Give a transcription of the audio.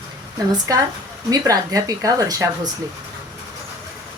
नमस्कार, मी प्राध्यापिका वर्षा भोसले.